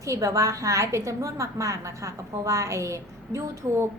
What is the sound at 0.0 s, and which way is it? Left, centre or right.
A woman's voice, right.